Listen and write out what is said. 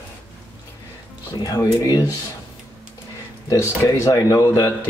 See how it is. This case, I know that